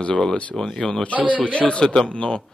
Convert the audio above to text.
Называлась. И он учился, учился там, но